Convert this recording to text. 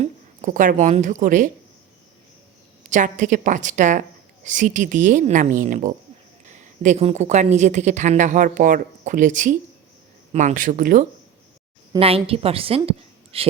Cooker বন্ধ করে 4 থেকে 5টা সিটি দিয়ে নামিয়ে নেব। দেখুন, কুকার নিজে থেকে ঠান্ডা হওয়ার পর খুলেছি, মাংসগুলো 90%।